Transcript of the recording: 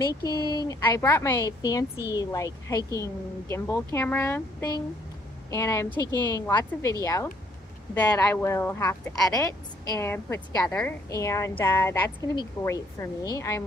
I brought my fancy like hiking gimbal camera thing, and I'm taking lots of video that I will have to edit and put together, and that's going to be great for me. I'm